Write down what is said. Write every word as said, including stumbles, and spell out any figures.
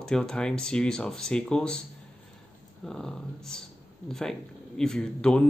Cocktail Time series of Seikos. Uh, in fact, if you don't